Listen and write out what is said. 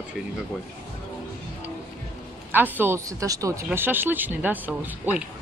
Вообще никакой. А соус это что у тебя? Шашлычный, да, соус? Ой.